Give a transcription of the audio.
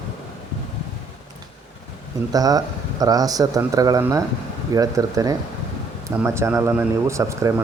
ಇಂತಹ ರಹಸ್ಯ ತಂತ್ರಗಳನ್ನು ಹೇಳ್ತಿರ್ತೇನೆ. ನಮ್ಮ ಚಾನಲನ್ನು ನೀವು ಸಬ್ಸ್ಕ್ರೈಬ್.